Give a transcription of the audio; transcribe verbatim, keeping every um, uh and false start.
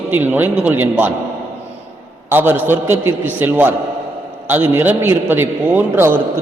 நுழைந்து கொள் என்பான். அவர் சொர்க்கத்திற்கு செல்வார். அது நிரம்பி இருப்பதை போன்று அவருக்கு.